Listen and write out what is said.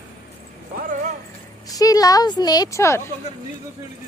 She loves nature.